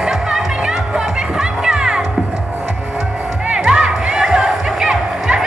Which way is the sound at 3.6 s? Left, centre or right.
Centre.